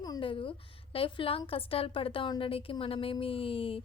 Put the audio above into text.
ఉండదు. Life long కష్టాలు పడుతూ ఉండడానికి మనమేమి.